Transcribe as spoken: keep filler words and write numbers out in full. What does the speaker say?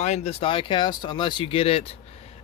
Find this diecast unless you get it.